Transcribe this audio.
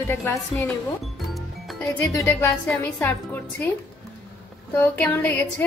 দুইটা গ্লাস নিয়ে নিব। এই যে দুইটা গ্লাসে আমি সার্ভ করছি। তো কেমন লেগেছে?